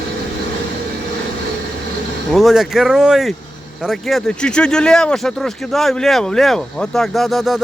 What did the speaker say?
Володя, керуй! Ракети. Чуть-чуть вліво, ще трошки дай, вліво, вліво. Отак, да.